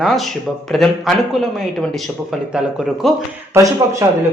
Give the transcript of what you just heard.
శుభప్రదం. అనుకూలమైనటువంటి శుభ ఫలితాల కొరకు పశుపక్షాదులు.